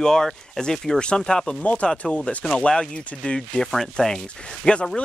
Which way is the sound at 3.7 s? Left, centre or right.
Centre.